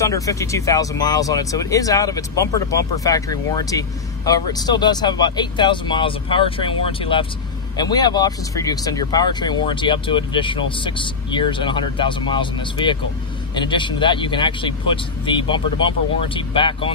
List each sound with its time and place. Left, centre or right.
0.0 s speech: centre